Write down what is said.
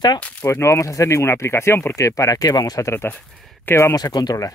Pues no vamos a hacer ninguna aplicación, porque ¿para qué vamos a tratar? ¿Qué vamos a controlar?